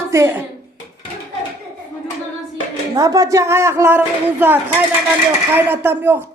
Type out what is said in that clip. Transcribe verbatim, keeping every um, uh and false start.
De. Sucuğu da nasıl yerim? Ne yapacaksın, ayaklarını uzat. Kaynanam yok, kaynatam yok.